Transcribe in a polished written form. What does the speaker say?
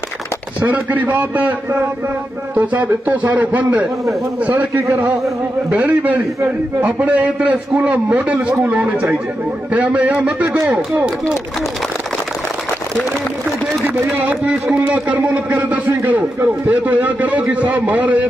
सड़क री बात है तो साहब इतो सारो फंड है, सड़क की करा भेड़ी भेड़ी अपने इतने school model school होने चाहिए। ते हमें यहाँ मत कहो कि भैया 8वीं स्कूल का क्रमोन्नत करे 10वीं करो, ते तो यहाँ करो कि साहब मारे।